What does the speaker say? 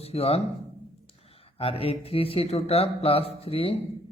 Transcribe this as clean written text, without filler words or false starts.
C one, আর এই three C টুটা plus three.